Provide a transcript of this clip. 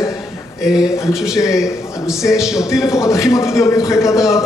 אני חושב שהנושא שאותי לפחות הכי מטריד היום בניתוחי קטרקט.